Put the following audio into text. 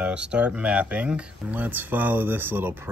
So start mapping. Let's follow this little